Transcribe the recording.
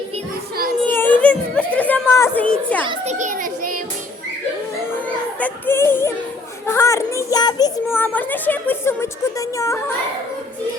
Ні, і він швидко замазується. Ось такий рожевий. Такий гарний, я візьму, а можна ще якусь сумочку до нього?